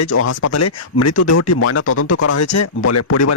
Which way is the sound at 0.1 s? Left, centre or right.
Left.